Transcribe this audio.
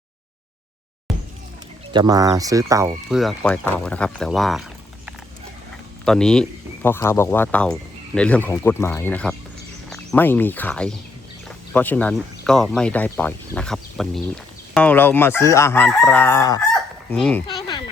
จะมาซื้อเต่าเพื่อปล่อยเต่านะครับ แต่ว่า ตอนนี้พ่อค้าบอกว่าเต่าในเรื่องของกฎหมายนะครับ ไม่มีขาย เพราะฉะนั้นก็ไม่ได้ปล่อยนะครับ วันนี้เรามาซื้ออาหารปลา